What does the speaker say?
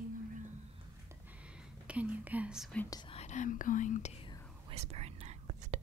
Around. Can you guess which side I'm going to whisper in next?